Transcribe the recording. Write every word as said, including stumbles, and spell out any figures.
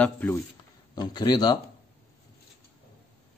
La pluie. Donc رضا.